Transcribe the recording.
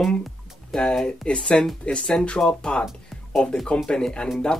a central part of the company, and in that